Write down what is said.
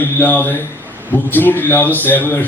ഇല്ലാതെ, ബുദ്ധിമുട്ടില്ലാതെ സേവനം.